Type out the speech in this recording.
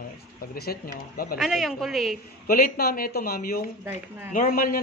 Pag reset nyo, babalik. Ano yung collate? Collate, ma'am, ito ma'am, yung Dark na. Normal niya.